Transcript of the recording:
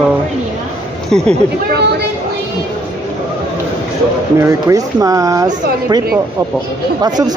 Merry Christmas. Free po. Opo. Pa-subscribe.